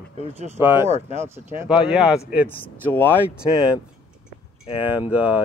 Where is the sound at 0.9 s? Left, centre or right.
Right.